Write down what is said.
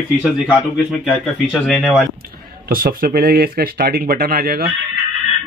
Features दिखाता हूँ कि इसमें क्या क्या फीचर्स रहने वाले। तो सबसे पहले ये इसका स्टार्टिंग बटन आ जाएगा।